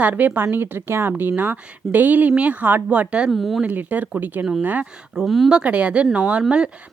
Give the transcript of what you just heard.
Survey பண்ணிக்கிட்டு இருக்கேன் அப்படின்னா டெய்லியுமே hot water 3 litre குடிக்கணுங்க. ரொம்ப கிடையாது, நார்மல்.